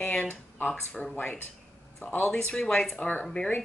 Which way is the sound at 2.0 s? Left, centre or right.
Left.